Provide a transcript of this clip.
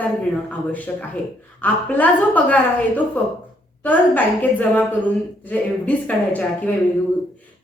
घेणं आवश्यक आहे. आपला जो पगार आहे तो फक्त बँकेत जमा करून त्याच्या एफडीज काढायच्या किंवा.